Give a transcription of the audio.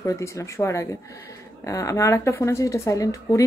করে দিয়েছিলাম শোয়ার আগে। আমি আর একটা ফোন আছে, সেটা সাইলেন্ট করি।